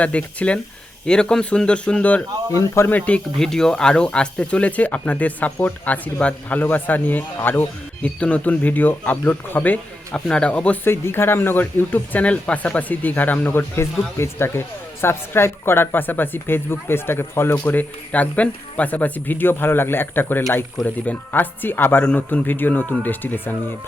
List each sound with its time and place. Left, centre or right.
0.0 s speech: centre
2.5 s speech: left
3.3 s speech: centre
10.8 s speech: left